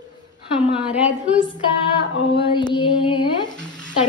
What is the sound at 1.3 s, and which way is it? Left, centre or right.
Female singing, centre.